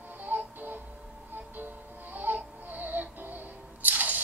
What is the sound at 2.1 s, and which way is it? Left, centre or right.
Music, right.